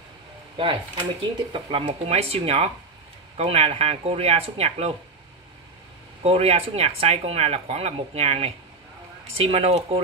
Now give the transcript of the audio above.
Rồi 29 tiếp tục là một con máy siêu nhỏ. Con này là hàng Korea xuất Nhật luôn. Korea xuất Nhật, size con này là khoảng là 1000 này. Shimano.